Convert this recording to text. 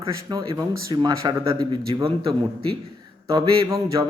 কৃষ্ণ এবং শ্রীমা সারদা দেবীর জীবন্ত মূর্তি তবে এবং যবে।